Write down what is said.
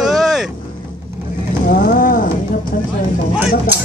ย นี่ครับชั้นเชิงของสำนักดาบ